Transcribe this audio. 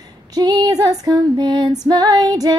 Jesus commands my